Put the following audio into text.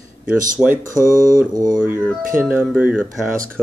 Your swipe code or your PIN number, your passcode.